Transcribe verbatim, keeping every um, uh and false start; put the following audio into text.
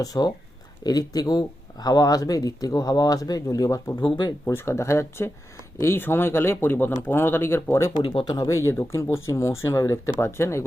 সহ এদিক থেকেও হাওয়া আসবে, এদিক থেকেও হাওয়া আসবে, জলীয় বাষ্প ঢুকবে, পরিষ্কার দেখা যাচ্ছে। এই সময়কালে পরিবর্তন পনেরো তারিখের পরে পরিবর্তন হবে। এই যে দক্ষিণ পশ্চিম মৌসুমী বায়ু দেখতে পাচ্ছেন।